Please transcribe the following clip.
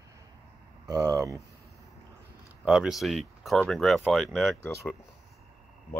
Obviously, carbon graphite neck, that's what